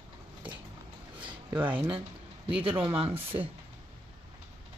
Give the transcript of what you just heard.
네. 이 아이는 위드 로망스.